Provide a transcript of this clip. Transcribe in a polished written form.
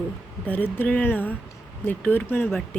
దరిద్రుల నిట్టూర్పును బట్టి.